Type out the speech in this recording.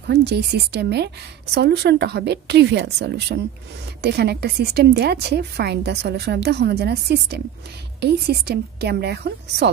এখন যেই সিস্টেমের সলিউশনটা হবে ট্রিভিয়াল সলিউশন। তো এখানে একটা সিস্টেম দেওয়া আছে, find the solution of the homogeneous system. এই সিস্টেমকে আমরা এখন সলভ।